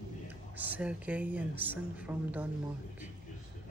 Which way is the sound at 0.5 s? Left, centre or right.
Centre.